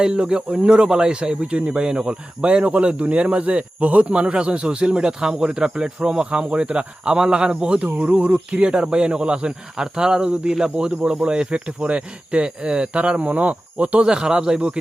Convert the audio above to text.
লগে অন্যরও বালাই চাই, বুঝছইন নি ভাইয়াইন অকল? ভাইয়াইন অকল, দুনিয়ার মাঝে বহুত মানুষ আছইন সোশ্যাল মিডিয়াত কাম করিতরা, প্ল্যাটফর্মো কাম করিতরা, আমার লাখান বহুত হুরু হুরু ক্রিয়েটার ভাইয়াইন অকল আছইন, আর তারারও যদি ইলা বহুত বড় বড় এফেক্ট পড়ে, তে তারার মনো অত যে খারাপ যাইবো।